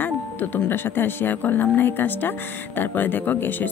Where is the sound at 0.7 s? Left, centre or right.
Left.